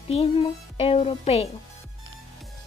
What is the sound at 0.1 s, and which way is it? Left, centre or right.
Speech, left.